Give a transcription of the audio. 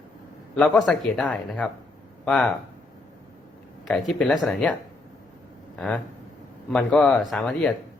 เราก็สังเกตได้นะครับว่า ไก่ที่เป็นลักษณะเนี้ย มันก็สามารถที่จะ